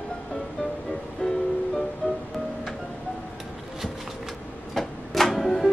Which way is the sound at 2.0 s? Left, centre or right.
Left.